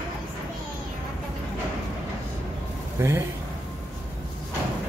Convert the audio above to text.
え？